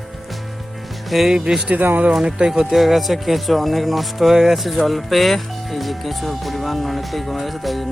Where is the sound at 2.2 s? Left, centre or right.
Right.